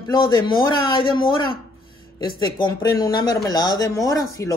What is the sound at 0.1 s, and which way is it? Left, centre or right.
Speech, centre.